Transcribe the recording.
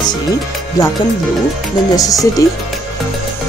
C. Black and blue, The Necessity.